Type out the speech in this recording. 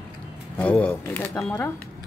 ହଉ ଆଉ। ଏଇଟା ତମର।